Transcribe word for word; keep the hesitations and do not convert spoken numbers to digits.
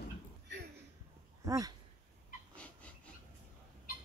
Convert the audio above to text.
Heh.